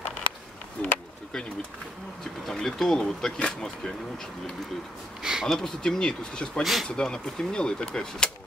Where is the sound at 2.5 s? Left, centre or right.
Centre.